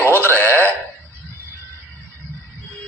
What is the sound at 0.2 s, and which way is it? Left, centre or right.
Wail, right.